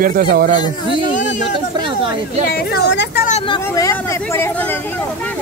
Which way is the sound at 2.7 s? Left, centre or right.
Left.